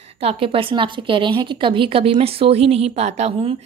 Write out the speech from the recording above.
तो आपके पर्सन आपसे कह रहे हैं कि कभी कभी मैं सो ही नहीं पाता हूँ।